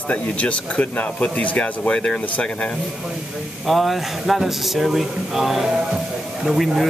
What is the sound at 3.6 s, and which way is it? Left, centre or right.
Speech, centre.